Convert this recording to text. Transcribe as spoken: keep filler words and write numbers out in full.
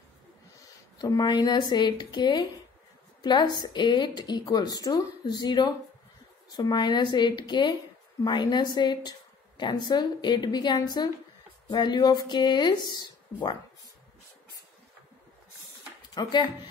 तो minus eight k plus eight equals to zero. So minus eight k minus eight cancel, eight भी cancel, value of k is one. Okay.